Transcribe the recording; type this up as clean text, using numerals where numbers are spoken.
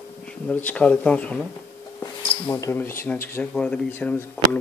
Şunları çıkardıktan sonra monitörümüz içinden çıkacak. Bu arada bilgisayarımız kurulum.